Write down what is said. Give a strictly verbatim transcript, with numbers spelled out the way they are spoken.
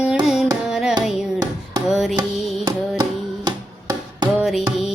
Narayan Hari Hari Hari.